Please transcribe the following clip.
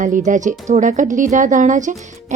લીધા છે. થોડાક જ લીલા ધાણા છે.